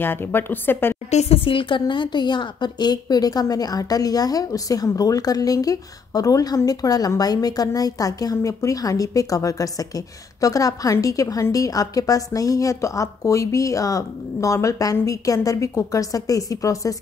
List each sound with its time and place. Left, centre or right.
0.0 s a woman's voice: left
2.0 s a woman's voice: left